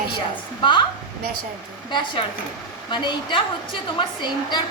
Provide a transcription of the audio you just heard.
Radius বা ব্যাসার্ধ। ব্যাসার্ধ। মানে এইটা হচ্ছে তোমার সেন্টার।